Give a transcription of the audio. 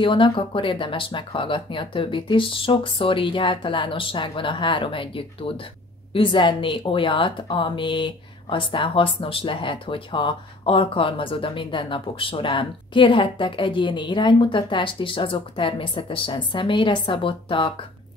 Akkor érdemes meghallgatni a többit is. Sokszor így általánosságban a három együtt tud üzenni olyat, ami aztán hasznos lehet, hogyha alkalmazod a mindennapok során. Kérhettek egyéni iránymutatást is, azok természetesen személyre szabottak.